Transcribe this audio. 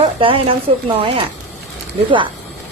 แต่ให้น้ำซุปน้อยอ่ะ หรือเปล่า